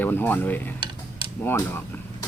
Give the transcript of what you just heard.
มันฮ้อนเว้ย บ่ฮ้อนดอก